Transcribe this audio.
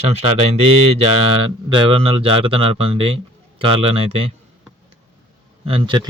వర్షం స్టార్ట్ అయింది. డ్రైవర్ జాగ్రత్త నడపండి కార్లను అయితే. అండ్ చెట్లు.